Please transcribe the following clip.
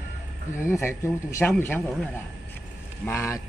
Nói thiệt chú, tôi 66 tuổi rồi đó. Mà.